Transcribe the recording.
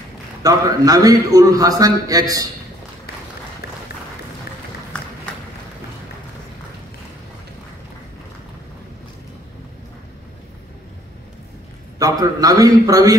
Dr. Naveed Ul Hasan H. Dr. Naveen Praveen.